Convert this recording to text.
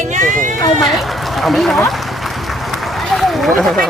เอาไหม เอาไหม นี่เนาะ โอ้โห